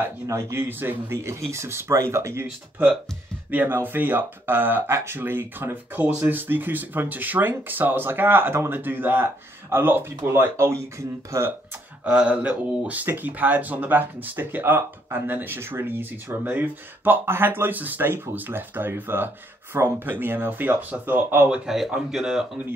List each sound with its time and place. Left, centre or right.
0.3 s a man's voice: right
3.4 s a man's voice: right
12.0 s a man's voice: centre; by 21.5 s right
21.5 s a man's voice: centre